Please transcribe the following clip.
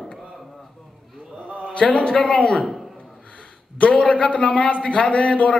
Challenge कर रहा हूं मैं। 2 रकत नमाज दिखा दें, 2।